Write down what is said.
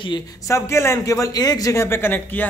देखिए सबके line cable एक जगह पे कनेक्ट किया।